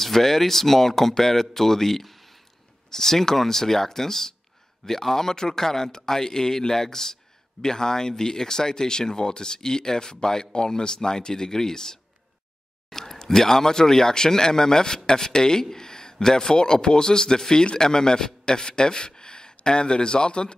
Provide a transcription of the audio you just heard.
Very small compared to the synchronous reactance. The armature current IA lags behind the excitation voltage EF by almost 90 degrees. The armature reaction MMF FA therefore opposes the field MMF FF, and the resultant